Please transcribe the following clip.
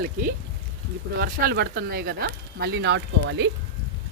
ఇప్పుడు వర్షాలు పడుతున్నాయి కదా, మళ్ళీ నాటుకోవాలి.